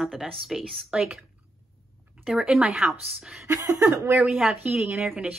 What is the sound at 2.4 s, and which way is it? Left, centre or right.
Speech, centre.